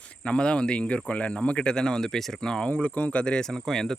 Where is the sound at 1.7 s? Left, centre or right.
Centre.